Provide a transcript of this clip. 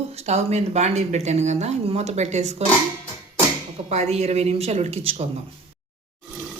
Stove మీద బాండీ పెట్టాను కదా, మూత పెట్టేసుకొని ఒక 10-20 నిమిషాలు ఉడికించుకుందాం.